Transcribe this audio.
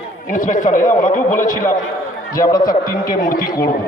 ইন্সপেকশনে ওনাকেও বলেছিলাম যে আমরা স্যার 3টে মূর্তি করব।